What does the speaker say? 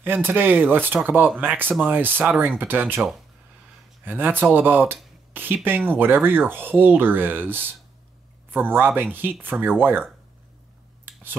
And today, let's talk about maximize soldering potential. And that's all about keeping whatever your holder is from robbing heat from your wire. So